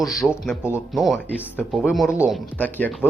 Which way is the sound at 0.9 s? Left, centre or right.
Centre.